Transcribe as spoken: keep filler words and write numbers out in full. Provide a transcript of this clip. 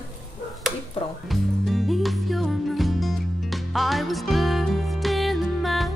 E pronto. Beneath your moon, I was birthed in the mountains.